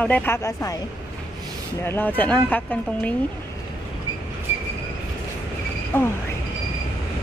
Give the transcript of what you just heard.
เราได้พักอาศัย เดี๋ยวเราจะนั่งพักกันตรงนี้ โอ้ย